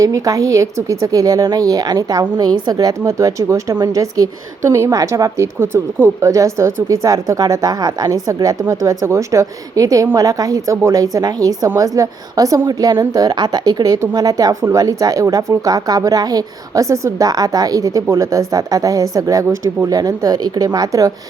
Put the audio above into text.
मी काही एक चुकीचं केलेलं नाही आहे आणि त्याहूनही सगळ्यात महत्त्वाची गोष्ट म्हणजेच की तुम्ही माझ्या बाबतीत खूप खूप जास्त चुकीचा अर्थ काढत आहात आणि सगळ्यात महत्त्वाचं गोष्ट इथे मला काहीच बोलायचं नाही, समजलं? असं म्हटल्यानंतर आता इकडे तुम्हाला त्या फुलवालीचा एवढा पुळका का बरं आहे असं सुद्धा आता इथे ते बोलत असतात. आता ह्या सगळ्या गोष्टी बोलल्यानंतर इकडे मात्र.